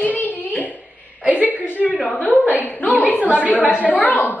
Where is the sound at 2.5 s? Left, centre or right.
Left.